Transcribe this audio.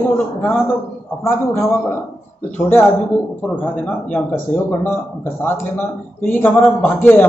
को उठाना तो अपना भी उठा हुआ बड़ा, तो छोटे आदमी को ऊपर उठा देना या उनका सहयोग करना, उनका साथ लेना, तो ये एक हमारा भाग्य है।